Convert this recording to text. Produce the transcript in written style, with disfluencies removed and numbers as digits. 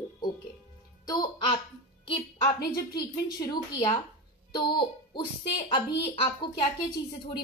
okay, तो आपने जब ट्रीटमेंट शुरू किया तो उससे अभी आपको क्या क्या चीजें थोड़ी